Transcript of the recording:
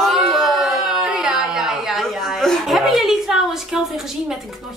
Ja. Hebben jullie trouwens Kelvin gezien met een knotje?